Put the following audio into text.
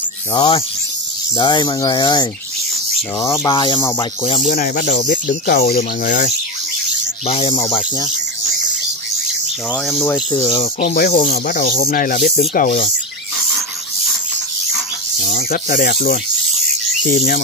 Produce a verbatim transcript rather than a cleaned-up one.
Rồi, đây mọi người ơi. Đó, ba em màu bạch của em bữa nay bắt đầu biết đứng cầu rồi mọi người ơi. Ba em màu bạch nhá. Đó, em nuôi từ có mấy hôm mà bắt đầu hôm nay là biết đứng cầu rồi. Đó, rất là đẹp luôn. Chim nhá.